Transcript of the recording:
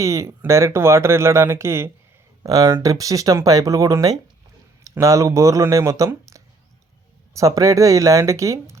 Direct water వెళ్ళడానికి drip system పైపులు కూడా ఉన్నాయి. 4 బోర్లు ఉన్నాయి మొత్తం. సపరేట్గా ఈ ల్యాండ్కి.